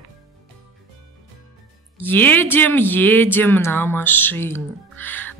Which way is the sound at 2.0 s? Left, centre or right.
Centre.